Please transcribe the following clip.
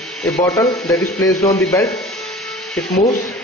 A bottle that is placed on the belt, it moves.